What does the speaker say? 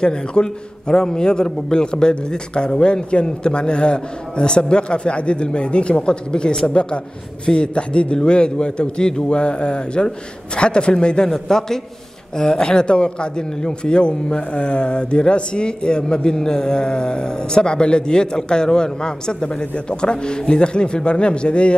كان الكل راهم يضربوا ببلديه القيروان، كانت معناها سباقه في عديد الميادين كما قلت لك بكري، سباقه في تحديد الواد وتوتيده وحتى في الميدان الطاقي. إحنا توا قاعدين اليوم في يوم دراسي ما بين 7 بلديات، القيروان ومعهم 6 بلديات أخرى اللي داخلين في البرنامج هذايا.